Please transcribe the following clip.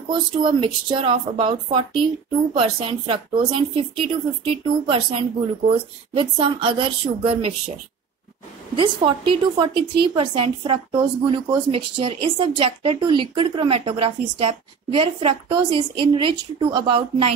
Glucose to a mixture of about 42% fructose and 50 to 52% glucose with some other sugar mixture. This 40 to 43% fructose glucose mixture is subjected to liquid chromatography step where fructose is enriched to about